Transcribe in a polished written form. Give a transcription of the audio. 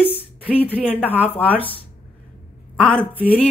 3.5 hours are very